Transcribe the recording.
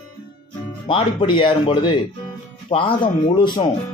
மாடிப்படி ஏறும் பொழுது பாதம் முழுசும்.